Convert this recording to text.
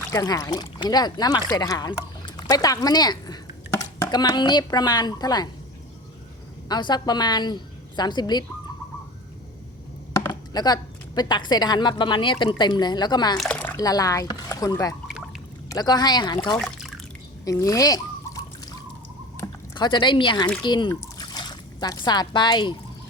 ต่างหากเนี่ยเห็นว่าน้ำหมักเศษอาหาร ไปตักมาเนี่ย กระมังนี่ประมาณเท่าไหร่ เอาสักประมาณ 30 ลิตร แล้วก็ไปตักเศษอาหารมาประมาณนี้เต็มๆเลย แล้วก็มาละลายคนไป แล้วก็ให้อาหารเขา อย่างนี้ เขาจะได้มีอาหารกิน ตักสาดไป